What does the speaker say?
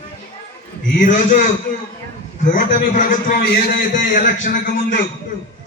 ఈరోజు కూటమి ప్రభుత్వం ఏదైతే ఎలక్షన్కు ముందు